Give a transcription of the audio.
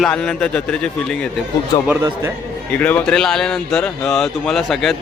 आल्यानंतर जत्रेची फिलिंग येते, खूप जबरदस्त आहे. इकडे जत्रेला आल्यानंतर तुम्हाला सगळ्यात.